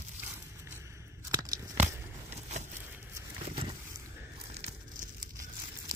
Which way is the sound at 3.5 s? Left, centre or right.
Right.